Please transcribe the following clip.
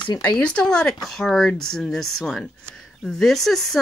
I used a lot of cards in this one. This is